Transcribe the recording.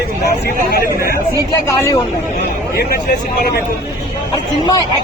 సీట్లే ఖాళీ ఉన్నాయి. ఏం నచ్చలేదు సినిమాలో మీకు? అరే సినిమా.